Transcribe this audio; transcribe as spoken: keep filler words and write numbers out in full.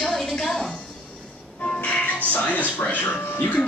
Enjoy the go. Sinus pressure. You can.